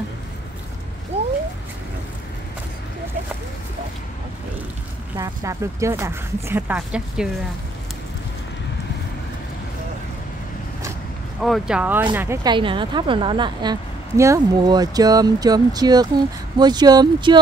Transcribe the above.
Đạp được chưa? Đạp chắc chưa ra. Ôi trời ơi nè, cái cây này nó thấp rồi nó nhớ mùa chôm chôm trước, mùa chôm trước.